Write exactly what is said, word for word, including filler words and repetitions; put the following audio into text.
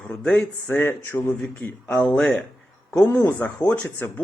Грудей — це чоловіки. Але кому захочеться